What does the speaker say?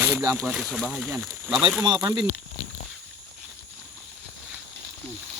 Hatid lang po natin sa bahay yan. Bye-bye po mga FarmVin.